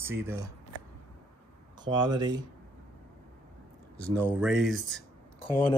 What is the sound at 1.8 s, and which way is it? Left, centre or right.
Speech, centre.